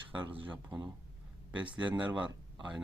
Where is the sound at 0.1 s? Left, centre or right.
Centre.